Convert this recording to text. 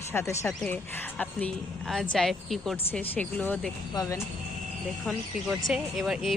সাথে সাথে আপনি জায়েফ কি করছে সেগুলোও দেখতে পাবেন। দেখুন কি করছে। এবার এই